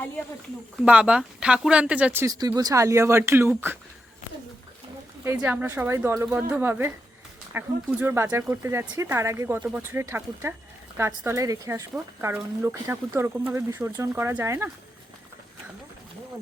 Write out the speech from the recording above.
বাবা, ঠাকুর আনতে যাচ্ছিস তুই, বলছে আলিয়া ভাট লুক। এই যে আমরা সবাই দলবদ্ধভাবে এখন পুজোর বাজার করতে যাচ্ছি। তার আগে গত বছরের ঠাকুরটা গাছতলায় রেখে আসবো, কারণ লক্ষ্মী ঠাকুর তো ওরকমভাবে বিসর্জন করা যায় না।